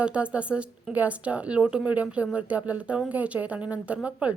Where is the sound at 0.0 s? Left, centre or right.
Centre.